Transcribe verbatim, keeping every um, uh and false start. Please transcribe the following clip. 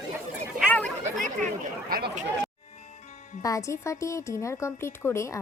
বাজি ফাটিয়ে dinner complete করে।